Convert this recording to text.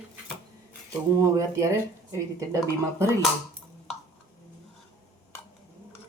તો હું હવે અત્યારે એવી રીતે ડબ્બીમાં ભરી લઉં.